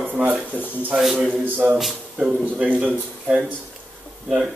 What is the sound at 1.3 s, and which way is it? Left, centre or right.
Speech, right.